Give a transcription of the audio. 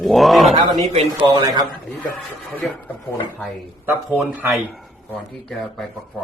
นี่นะครับอันนี้เป็นกองอะไรครับ อันนี้เขาเรียกตะโพนไทย ตะโพนไทย ก่อนที่จะไปประกอบ